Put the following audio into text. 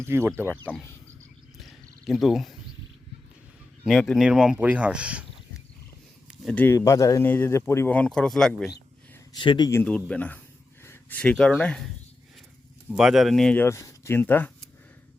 বিক্রি করতে পারতাম। কিন্তু নিয়তির নির্মম পরিহাস, এটি বাজারে নিয়ে যে পরিবহন খরচ লাগবে সেটি কিন্তু উঠবে না। সেই কারণে বাজারে নিয়ে যাওয়ার চিন্তা।